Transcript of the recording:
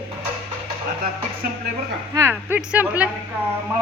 आता पीठ संपलंय बरं का. हा, पीठ संपलं. आणि.